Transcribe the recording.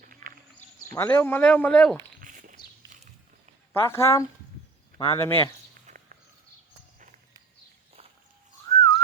มาเร็ว มาเร็ว มาเร็ว ปลาคาม มาเลยแม่